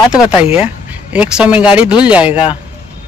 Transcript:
बात बताइए, 100 में गाड़ी धुल जाएगा?